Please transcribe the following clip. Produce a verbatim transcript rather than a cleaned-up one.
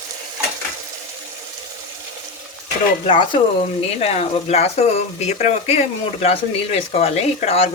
ఇప్పుడు ఒక గ్లాసు నీళ్ళ ఒక గ్లాసు బియ్యపు రవ్వకి మూడు గ్లాసులు నీళ్ళు వేసుకోవాలి. ఇక్కడ ఆరు.